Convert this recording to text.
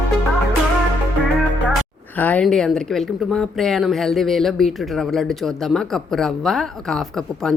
Hi అండి అందరికీ, welcome to మా ప్రయాణం. హెల్దీ వేలో బీట్రూట్ రవ్వ లడ్డు చూద్దామా. కప్పు రవ్వ, ఒక హాఫ్ కప్పు.